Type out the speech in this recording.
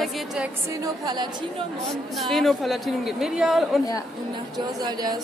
Geht der Xenopalatinum und nach Sphenopalatinum geht medial und nach dorsal der.